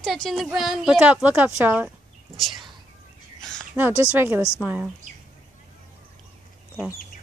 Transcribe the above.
Touching the ground yet. Look up, Charlotte. No, just regular smile. Okay.